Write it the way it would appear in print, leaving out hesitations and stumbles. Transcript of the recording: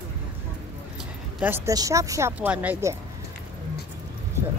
That's the shop one right there. So,